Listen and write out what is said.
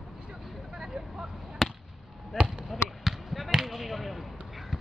Ne, nový. Nový, nový, nový, nový.